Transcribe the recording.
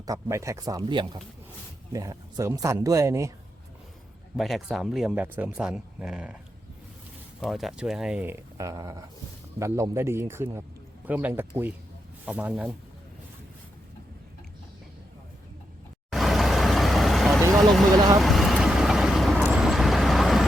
กับใบแท็กสามเหลี่ยมครับ เนี่ยฮะเสริมสันด้วยอันนี้ ใบแท็กสามเหลี่ยมแบบเสริมสันนะ ก็จะช่วยให้ ดันลมได้ดียิ่งขึ้นครับ เพิ่มแรงตะกุยประมาณนั้น ตอนนี้ก็ลงมือแล้วครับ